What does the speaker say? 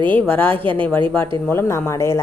வராகி அன்னை வழிபாட்டின் மூலம் நாம் அடையலாம்.